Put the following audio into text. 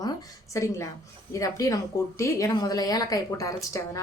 சரிங்களா? இதை அப்படியே நம்ம கொட்டி, ஏன்னா முதல்ல ஏலக்காய் போட்டு அரைச்சிட்டேன், அதனால்.